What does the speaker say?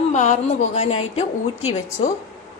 വാർന്നു പോകാനായിട്ട് ഊറ്റി വെച്ചു.